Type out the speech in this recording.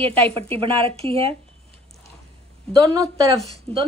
ये टाई पट्टी बना रखी है दोनों तरफ।